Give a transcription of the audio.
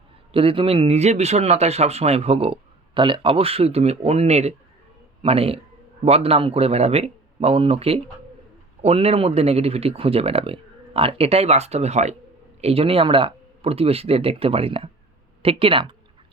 যদি তুমি নিজে বিষণ্ণতায় সবসময় ভোগো, তাহলে অবশ্যই তুমি অন্যের মানে বদনাম করে বেড়াবে বা অন্যের মধ্যে নেগেটিভিটি খুঁজে বেড়াবে। আর এটাই বাস্তবে হয়। এই জন্যই আমরা প্রতিবেশীদের দেখতে পারি না, ঠিক কি না?